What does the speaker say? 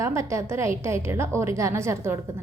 പറ്റാത്തൊരു ഐറ്റമായിട്ടുള്ള ഒറിഗാനോ ചേർത്ത് കൊടുക്കുന്നുണ്ട്.